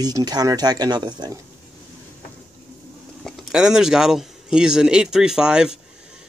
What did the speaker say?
He can counterattack another thing. And then there's Godel. He's an 8/3/5.